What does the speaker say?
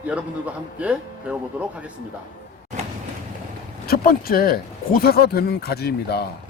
여러분들과 함께 배워보도록 하겠습니다. 첫 번째, 고사가 되는 가지입니다.